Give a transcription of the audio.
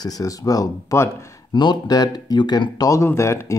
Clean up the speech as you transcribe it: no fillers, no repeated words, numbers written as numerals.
As well. But note that you can toggle that.